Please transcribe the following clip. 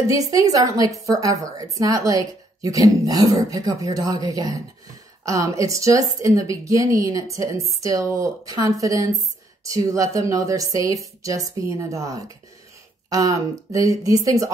These things aren't like forever. It's not like you can never pick up your dog again. It's just in the beginning to instill confidence, to let them know they're safe just being a dog. These things